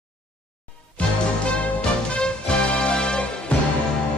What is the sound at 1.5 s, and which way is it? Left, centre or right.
Music, left.